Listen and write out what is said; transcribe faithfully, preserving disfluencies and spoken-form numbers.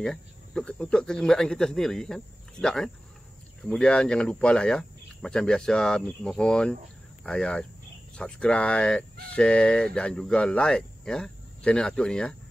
Ya. Untuk untuk kegembiraan kita sendiri kan. Sedap kan. Kemudian jangan lupalah ya. Macam biasa mohon ya, subscribe, share dan juga like ya channel Atuk ni ya.